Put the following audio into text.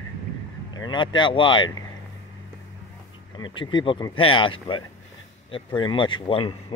They're not that wide. I mean, two people can pass, but they're pretty much one